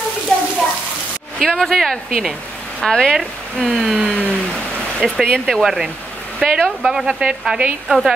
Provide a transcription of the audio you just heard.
Y vamos a ir al cine a ver Expediente Warren. Pero vamos a hacer again otra.